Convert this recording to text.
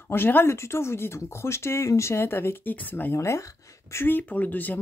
En général, le tuto vous dit donc crocheter une chaînette avec X mailles en l'air, puis pour le deuxième